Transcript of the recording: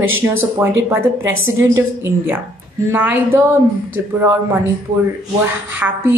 Commissioners appointed by the President of India. Neither Tripura or Manipur were happy.